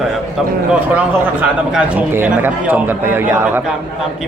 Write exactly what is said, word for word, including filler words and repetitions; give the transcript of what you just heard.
ใช่ครับก็เขาน้องเขาขัดขานกรรมการชง เกมนะครับชมกันไปยาวๆครับ ตามเกม